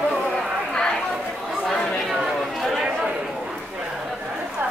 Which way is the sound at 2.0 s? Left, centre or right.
Centre.